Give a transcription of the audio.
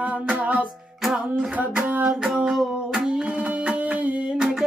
از من خبرداری.